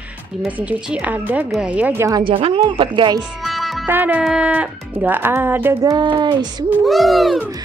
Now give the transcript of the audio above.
Di mesin cuci ada gak ya? Jangan-jangan ngumpet guys. Tada, nggak ada guys. Wuh.